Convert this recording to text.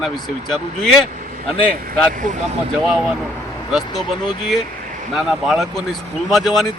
વિશે વિચારવું જોઈએ અને રાજપુર ગામમાં જવા આવવાનો રસ્તો બનવો જોઈએ. નાના બાળકોની સ્કૂલમાં જવાની.